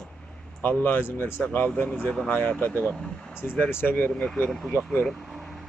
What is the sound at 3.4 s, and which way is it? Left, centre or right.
Speech, left.